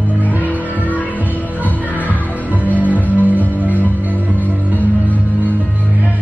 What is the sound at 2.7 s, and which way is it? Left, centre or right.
Music, right.